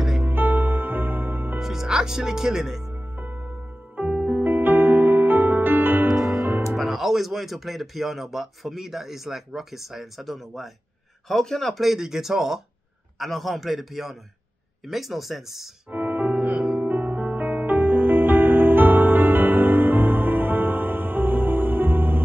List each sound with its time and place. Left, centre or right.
0.2 s music: right
1.6 s speech: centre
2.9 s music: right
6.8 s speech: centre
11.8 s speech: centre
15.9 s music: right
16.4 s music: centre
16.8 s music: right